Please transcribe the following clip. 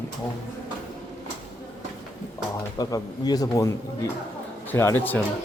아, 아까 위에서 본 이 제일 아래층.